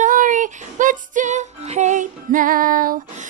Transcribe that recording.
Sorry, but it's too late now.